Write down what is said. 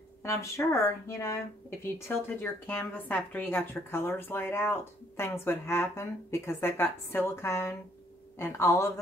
And I'm sure, you know, if you tilted your canvas after you got your colors laid out, things would happen because they've got silicone in all of the